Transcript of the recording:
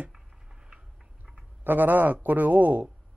だから、これを、